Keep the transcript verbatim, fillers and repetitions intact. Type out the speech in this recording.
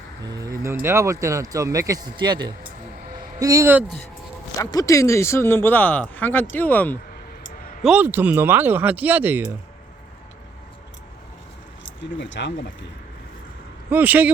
예, 내가 볼 때는 좀 몇 개씩 띄어야 돼. 이거, 이거 딱 붙어 있는, 있는 보다 한 칸 띄우면, 요것도 좀 너무 많이 하나 띄어야 돼요. 뛰는 건 작은 거 맞지? 그 세 개.